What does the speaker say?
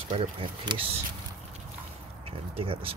Spider plant piece. Trying to dig out the